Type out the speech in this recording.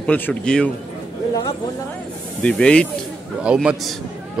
People should give the weight, how much.